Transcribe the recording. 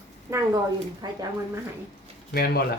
นั่งรออยู่ใครจะเอาเงินมาให้ แม่นบ่ล่ะ